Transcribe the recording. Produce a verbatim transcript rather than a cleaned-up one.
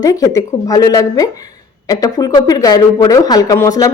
খেতে খুব ভালো লাগবে। একটা ফুলকপির গায়ের উপরেও হালকা মশলা।